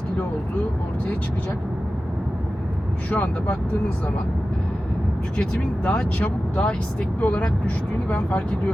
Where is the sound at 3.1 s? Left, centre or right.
Left.